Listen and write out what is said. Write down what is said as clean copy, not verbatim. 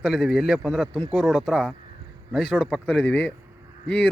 ಪಕ್ಕದಲ್ಲಿದ್ದೀವಿ. ಎಲ್ಲಿಯಪ್ಪ ಅಂದ್ರೆ ತುಮಕೂರು ರೋಡ್ ಹತ್ರ, nice road ಪಕ್ಕದಲ್ಲಿದ್ದೀವಿ. ಈ.